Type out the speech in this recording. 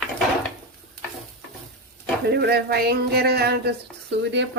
ഇവിടെ ഭയങ്കരമായിട്ട് സൂര്യ.